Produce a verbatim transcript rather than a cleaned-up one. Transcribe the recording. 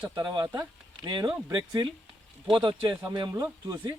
తర్వాత నేను బ్రెక్సిల్ పూత వచ్చే సమయంలో చూసి.